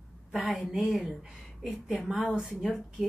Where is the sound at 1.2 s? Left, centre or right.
Centre.